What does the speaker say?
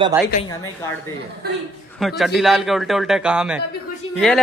भाई कहीं हमें काट दे, चड्डी लाल के उल्टे उल्टे काम है। ये ले।